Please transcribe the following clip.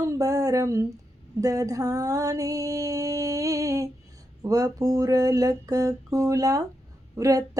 दधाने वपुरलककुला. व्रत.